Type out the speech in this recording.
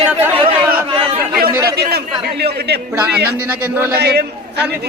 ఇప్పుడు అన్నం తినక ఎన్ని రోజులు అయింది?